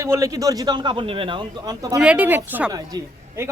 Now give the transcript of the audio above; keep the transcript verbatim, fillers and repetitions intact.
বললে কি দর্জি তখন কাপড় নেবে না, অন্ত- অন্ত বানানোর option Readymade সব। নাই, জি। এই।